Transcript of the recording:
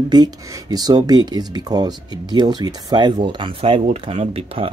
Big is so big is because it deals with 5 volt, and 5 volt cannot be power.